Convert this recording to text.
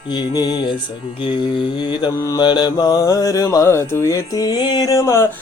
இனிய சங்கீதம் மனமாறுமா துய தீருமா.